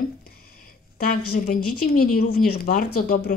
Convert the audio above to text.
Także będziecie mieli również bardzo dobrą